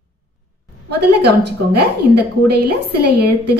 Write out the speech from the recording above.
முதல்ல கவனிச்சுக்கோங்க, இந்த கூடையில சில எழுத்துகள்.